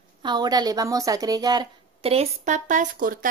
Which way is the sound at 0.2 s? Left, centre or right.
Centre.